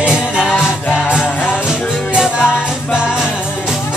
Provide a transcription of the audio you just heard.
I die. Hallelujah, by and by.